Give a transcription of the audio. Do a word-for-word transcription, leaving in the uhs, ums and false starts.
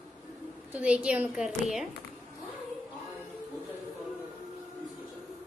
तो देखिए उन कर रही है।